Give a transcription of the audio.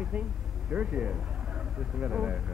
Sure she is. Just a minute.